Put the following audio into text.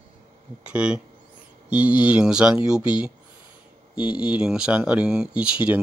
OK，1103 UB 1103，2017年。